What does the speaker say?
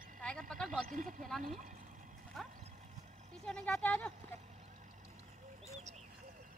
Tiger पकड़, बहुत दिन से खेला नहीं है, पकड़, पीछे नहीं जाते, आ जाओ।